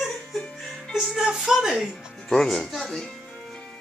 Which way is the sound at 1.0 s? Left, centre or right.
Centre.